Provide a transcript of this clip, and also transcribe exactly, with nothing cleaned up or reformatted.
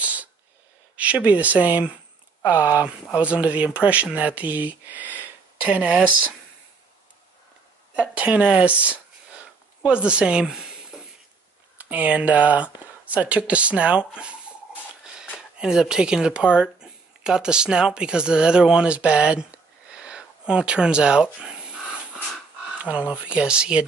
Should be the same. Uh, I was under the impression that the ten S, that ten S was the same. And uh, so I took the snout, ended up taking it apart, got the snout because the other one is bad. Well, it turns out, I don't know if you guys see it.